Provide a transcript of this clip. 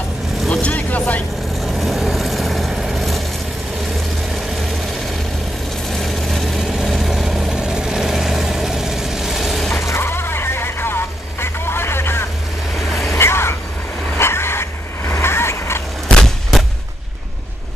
ご注意ください。